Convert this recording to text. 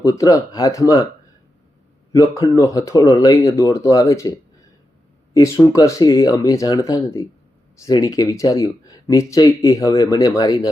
પુત્ર હાથમાં લોખંડનો હથોડો લઈને દોડતો આવે છે. એ શું કરશે એ અમે જાણતા નથી. શ્રેણિકે વિચાર્યું, નિશ્ચય એ હવે મને મારી નાખશે.